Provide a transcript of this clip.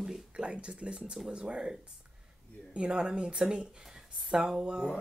Like, just listen to his words. Yeah. You know what I mean? To me. So.